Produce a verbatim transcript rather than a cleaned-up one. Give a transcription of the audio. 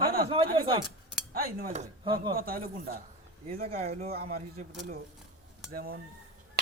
এই নুমাই ভাই, হ্যাঁ, কথা হলো কোনটা, এই জায়গায় হলো আমার হিসেব হলো যেমন।